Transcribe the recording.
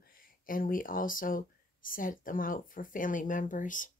And we also set them out for family members.